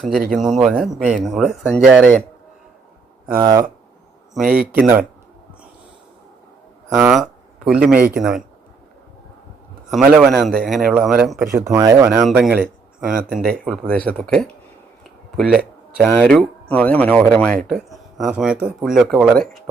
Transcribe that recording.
സഞ്ചരിക്കുന്നു എന്ന് പറഞ്ഞാൽ മേയുന്നു. ഇവിടെ സഞ്ചാരയൻ, മേയിക്കുന്നവൻ, ആ പുല്ല് മേയിക്കുന്നവൻ. അമലവനാന്ത, അങ്ങനെയുള്ള അമല പരിശുദ്ധമായ വനാന്തങ്ങളിൽ, വനത്തിന്റെ ഉൾപ്രദേശത്തൊക്കെ പുല്ല്, ചാരു എന്ന് പറഞ്ഞാൽ മനോഹരമായിട്ട്, ആ സമയത്ത് പുല്ലൊക്കെ വളരെ.